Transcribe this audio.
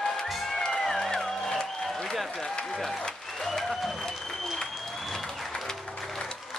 We got that. We got that.